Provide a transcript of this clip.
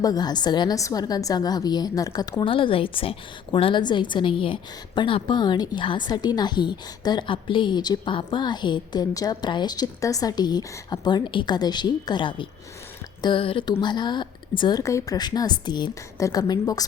बघा, सगळ्यांना स्वर्गात जागा हवी आहे, नरकात कोणाला जायचं आहे? कोणालाच जायचं नाही आहे. पण आपण ह्यासाठी नाही तर आपले जे पापं आहेत त्यांच्या प्रायश्चित्तासाठी आपण एकादशी करावी. तर तुम्हाला जर काही प्रश्न असतील तर कमेंट बॉक्स.